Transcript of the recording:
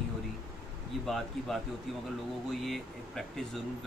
हो रही, ये बात की बातें होती हैं, मगर लोगों को ये एक प्रैक्टिस ज़रूर।